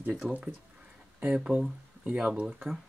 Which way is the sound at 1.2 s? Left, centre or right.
Centre.